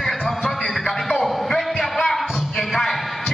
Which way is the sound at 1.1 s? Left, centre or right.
Centre.